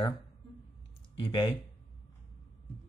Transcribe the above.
eBay.